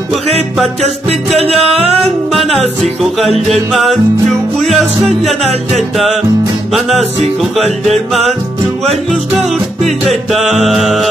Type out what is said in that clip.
Waqaypachas pichallan mana siqu qallaymanchu kuyasqa yanallayta mana siqu qallaymanchu wayllusqa urpillayta.